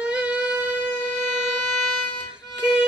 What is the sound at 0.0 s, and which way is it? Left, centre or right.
Wind instrument, centre.